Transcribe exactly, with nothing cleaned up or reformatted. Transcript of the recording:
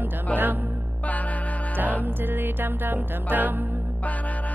Dum dum. Dum diddly dum dum dum dum.